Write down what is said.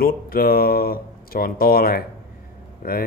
Nút tròn to này. Đấy.